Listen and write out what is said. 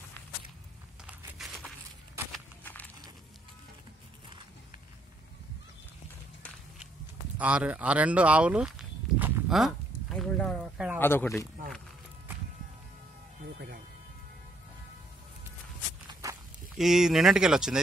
ఆ రెండు ఆవులు, అదొకటి. ఈ నిన్నటికెళ్ళి వచ్చింది.